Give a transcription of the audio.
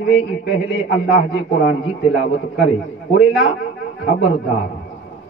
वे ई पहले अल्लाह जे कुरान जी तिलावत करे। कोरेला खबरदार।